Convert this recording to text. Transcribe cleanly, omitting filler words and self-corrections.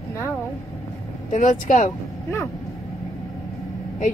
No. Then let's go. No.